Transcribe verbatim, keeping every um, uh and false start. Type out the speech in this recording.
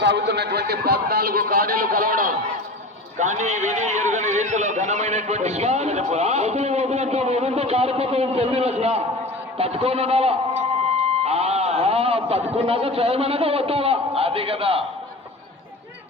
సాగుతున్నటువంటి పద్నాలుగు కాడీలు కలవడం కానీ విని ఎరుగని రీతిలో ఘనమైనటువంటి వదిలి వదిలింటే వదిలితే కారిపోతుంది తెలియదు. పట్టుకొని ఉండాలా? ఆ, పట్టుకున్నాక చేయమన్నాక వస్తావా? అది కదా.